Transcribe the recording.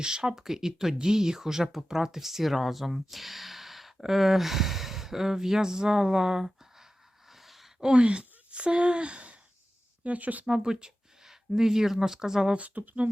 Шапки, і тоді їх уже попрати всі разом. В'язала. Ой, це я щось, мабуть, невірно сказала в вступному.